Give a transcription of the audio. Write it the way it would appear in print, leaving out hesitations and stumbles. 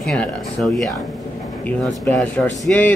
Canada. So yeah, even though it's badged RCA,